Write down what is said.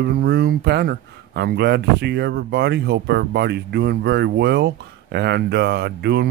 Living Room Panner. I'm glad to see everybody. Hope everybody's doing very well and doing